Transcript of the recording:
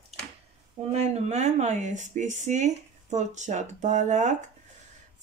Ունենում եմ այ այսպիսի ոչ շատ բարակ,